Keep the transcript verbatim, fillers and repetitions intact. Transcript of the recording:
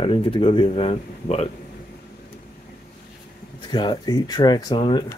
I didn't get to go to the event, but it's got eight tracks on it.